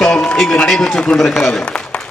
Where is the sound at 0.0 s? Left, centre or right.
Centre.